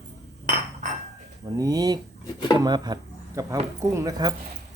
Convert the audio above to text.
วันนี้ก็จะมาผัดกะเพรากุ้งนะครับ